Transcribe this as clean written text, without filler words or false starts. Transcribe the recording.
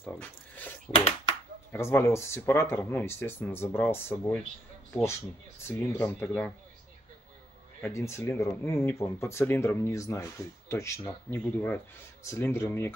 Ставлю. Вот. Разваливался сепаратор, ну, естественно, забрал с собой поршни цилиндром тогда. Один цилиндр, ну, не помню, по цилиндрам не знаю точно, не буду врать. Цилиндры мне.